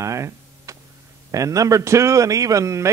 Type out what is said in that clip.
And number 2, and even